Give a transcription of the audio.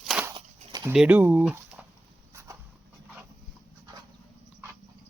ડેડુ.